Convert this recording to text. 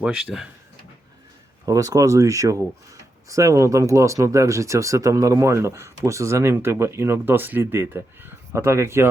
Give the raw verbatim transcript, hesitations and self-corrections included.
Бачите? Розказую чого. Все воно там класно держиться, все там нормально, просто за ним треба іноді слідити. А так як я.